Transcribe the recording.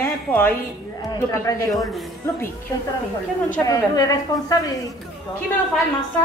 Poi lo picchio. Lo picchio, non c'è problema. Lui è responsabile di tutto. Chi me lo fa il massaggio?